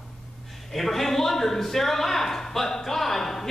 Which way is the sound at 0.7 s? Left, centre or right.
Centre.